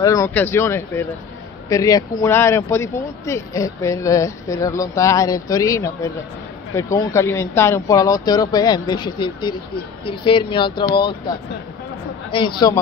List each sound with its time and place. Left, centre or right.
0.0 s speech: centre
12.6 s speech: centre